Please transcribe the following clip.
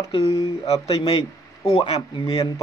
គឺផ្ទៃមេឃអួអាប់មាន។